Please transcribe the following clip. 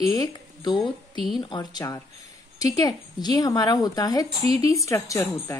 1, 2, 3 और 4, ठीक है। ये हमारा होता है 3D structure होता है।